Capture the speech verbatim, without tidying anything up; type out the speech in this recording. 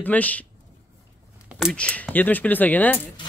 Yetmish uch, yetmish plyus ekan, a?